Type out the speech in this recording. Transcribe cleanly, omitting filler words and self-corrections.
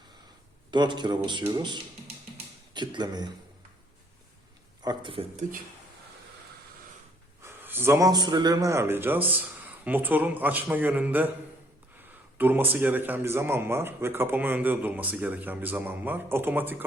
4 kere basıyoruz. Kitlemeyi aktif ettik. Zaman sürelerini ayarlayacağız. Motorun açma yönünde durması gereken bir zaman var ve kapama yönünde de durması gereken bir zaman var. Otomatik.